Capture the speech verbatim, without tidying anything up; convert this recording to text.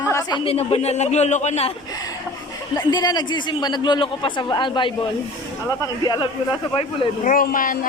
Kasi hindi na banal, nagloloko na. Na- Hindi na nagsisimba, nagloloko pa sa ah, Bible. Halatang hindi alam yun nasa Bible eh. No? Roman.